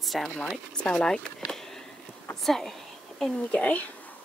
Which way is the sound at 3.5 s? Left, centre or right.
Left.